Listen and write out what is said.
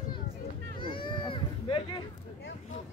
Maggie.